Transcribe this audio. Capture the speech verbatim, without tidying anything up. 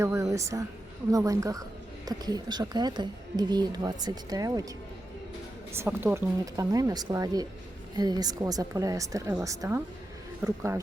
З'явилися в новинках такі жакети дві двадцять дев'ять з фактурної тканини в складі віскоза, поліестер, еластан, рукав.